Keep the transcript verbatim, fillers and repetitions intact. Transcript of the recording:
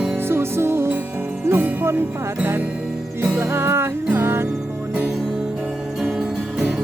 สู้สู้ๆลุงพลป้าแตนอีกหลายล้านคน